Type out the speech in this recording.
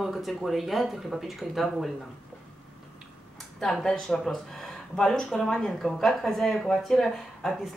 Категории. Я этой хлебопечкой довольна. Так, дальше вопрос. Валюшка Романенкова. Как хозяева квартиры отнеслись?